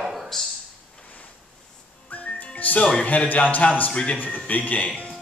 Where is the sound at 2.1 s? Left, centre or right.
Left.